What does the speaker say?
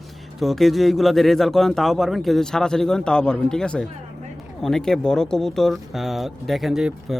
তো কেউ যদি এইগুলাতে রেজাল্ট করেন তাও পারবেন, কেউ যদি ছাড়াছাড়ি করেন তাও পারবেন, ঠিক আছে। অনেকে বড় কবুতর দেখেন যে।